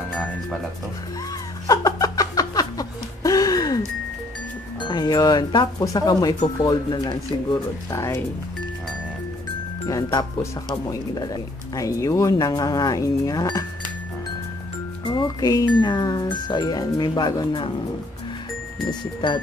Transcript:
Nangain pala to. Ayun. Tapos, saka mo ifo-fold na lang siguro, tay. Ayan. Yan. Tapos, saka mo ilalagay. Ayun, nangangain nga. Okay na. So, ayan. May bago ng na si Tatay.